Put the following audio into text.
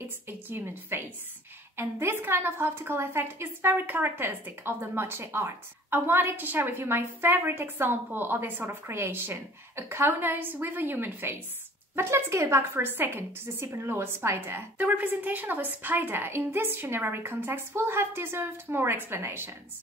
It's a human face. And this kind of optical effect is very characteristic of the Moche art. I wanted to share with you my favorite example of this sort of creation, a cow nose with a human face. But let's go back for a second to the Serpent Lord spider. The representation of a spider in this funerary context will have deserved more explanations.